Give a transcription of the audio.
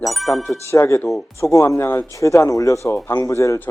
약담초 치약에도 소금 함량을 최대한 올려서 방부제를